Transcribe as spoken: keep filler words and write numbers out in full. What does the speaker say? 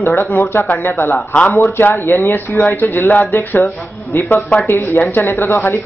धडक मोर्चा काढण्यात आला. हा मोर्चा एनएसयूआयचे जिल्हा अध्यक्ष दीपक पाटील यांच्या नेतृत्वाखाली.